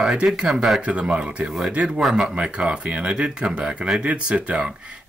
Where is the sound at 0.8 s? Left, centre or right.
Centre.